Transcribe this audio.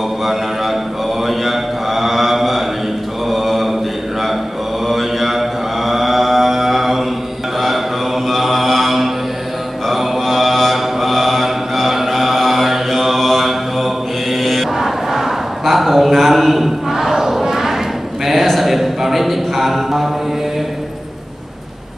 ปัณณะระโส ยะถา มะณิ โชติระโส ยะถา ตะตุมัง ภะวัตวันตะราโย สุขี พระองค์นั้น แม้เสด็จปรินิพพาน